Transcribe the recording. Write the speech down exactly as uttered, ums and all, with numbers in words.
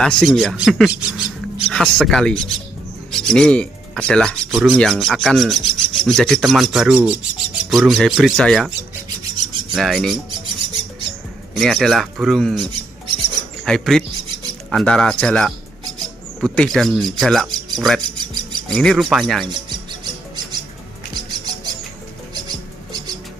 Asing ya. Khas sekali. Ini adalah burung yang akan menjadi teman baru burung hybrid saya. Nah, ini ini adalah burung hybrid antara jalak putih dan jalak uret. Ini rupanya ini.